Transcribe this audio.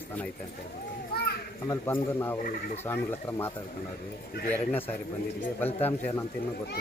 ದೇವಸ್ಥಾನ ಐತೆ ಅಂತ ಹೇಳ್ಬಿಟ್ಟು. ಆಮೇಲೆ ಬಂದು ನಾವು ಇಲ್ಲಿ ಸ್ವಾಮಿಗಳ ಹತ್ರ ಮಾತಾಡ್ಕೊಂಡು ಹೋದ್ವಿ. ಇದು ಎರಡನೇ ಸಾರಿ ಬಂದಿದ್ವಿ. ಫಲಿತಾಂಶ ಏನಂತ ಇನ್ನೂ ಗೊತ್ತಿಲ್ಲ.